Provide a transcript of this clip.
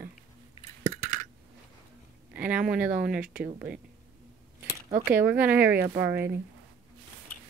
And I'm one of the owners too, but okay, we're gonna hurry up already.